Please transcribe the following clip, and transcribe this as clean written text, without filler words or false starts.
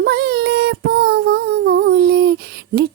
మల్లె పువ్వులే.